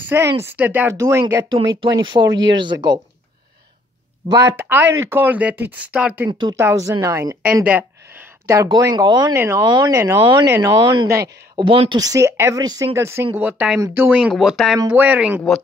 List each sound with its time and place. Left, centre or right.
0.1 s a woman's voice: centre
2.3 s speech: right
2.6 s a woman's voice: centre
4.3 s a woman's voice: centre